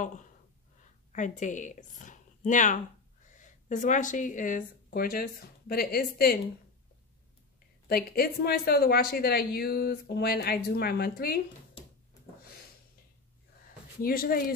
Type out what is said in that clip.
Our days. Now, this washi is gorgeous, but it is thin. Like, it's more so the washi that I use when I do my monthly. Usually I use